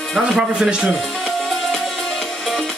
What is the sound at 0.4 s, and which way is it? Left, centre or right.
Music, centre.